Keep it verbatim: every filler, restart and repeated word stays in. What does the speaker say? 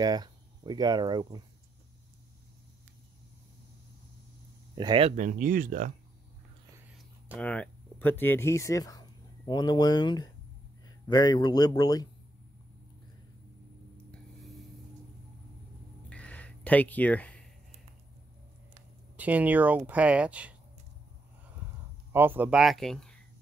Yeah, we got her open. It has been used though. All right, put the adhesive on the wound very liberally. Take your ten-year-old patch off the backing.